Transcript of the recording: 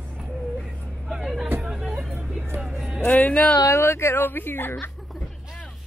I know, I look at over here.